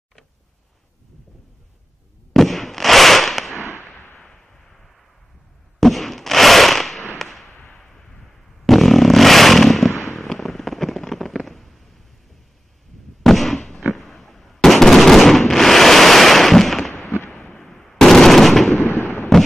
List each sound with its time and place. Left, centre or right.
2.3 s fireworks: centre
4.2 s a sound: centre
5.8 s fireworks: centre
7.2 s a sound: centre
13.2 s fireworks: centre
18.9 s fireworks: left